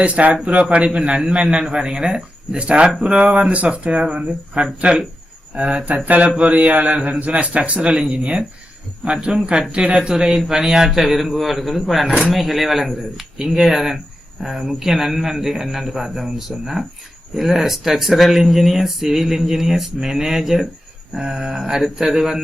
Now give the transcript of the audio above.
Start bro படிப்பு நன்மை என்னன்னு பார்த்தீங்கன்னா, இந்த ஸ்டாட் ப்ரோ வந்து சாஃப்ட்வேர் வந்து கற்றல் தத்தள பொறியாளர்கள் சொன்னால் ஸ்ட்ரக்சரல் இன்ஜினியர் மற்றும் கட்டிடத்துறையில் பணியாற்ற விரும்புபவர்களுக்கு பல நன்மைகளை வழங்குகிறது. இங்கே அதன் முக்கிய நன்மை என்னன்னு பார்த்தோம்னு சொன்னால், இதில் structural engineer, civil engineers, manager, அடுத்தது வந்து.